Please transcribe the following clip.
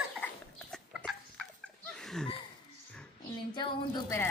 એને ચો ઊંધું પહેરા.